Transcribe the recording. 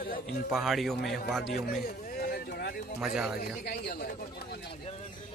इन पहाड़ियों में, वादियों में मज़ा आ गया।